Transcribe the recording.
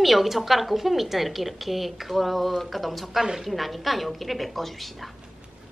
여기 젓가락 그 홈 있잖아요. 이렇게 이렇게 그거가 너무 젓가락 느낌이 나니까 여기를 메꿔줍시다.